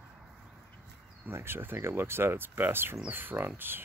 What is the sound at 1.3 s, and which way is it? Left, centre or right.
Speech, right.